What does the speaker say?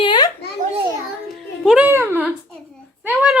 Oraya. Buraya mı? Evet. Ne var?